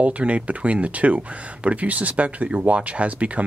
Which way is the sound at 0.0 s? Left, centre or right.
Right.